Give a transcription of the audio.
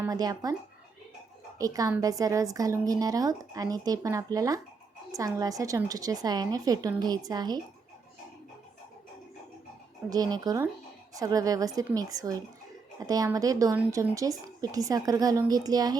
यामध्ये आपण एका आंब्याचा रस घालून घेणार आहोत आणि ते पण आपल्याला चांगला असा चमच्याच्या साहाय्याने फेटून घ्यायचं आहे, जेणेकरून सगळं व्यवस्थित मिक्स होईल. आता यामध्ये 2 चमचे पिठी साखर घालून घेतली आहे.